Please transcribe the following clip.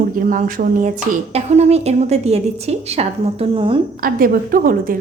মুরগির মাংসও নিয়েছি। এখন আমি এর মধ্যে দিয়ে দিচ্ছি স্বাদ মতো নুন আর দেবো একটু হলুদের।